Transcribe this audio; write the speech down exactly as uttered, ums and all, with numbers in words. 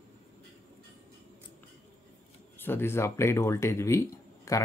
So this is applied voltage V, current.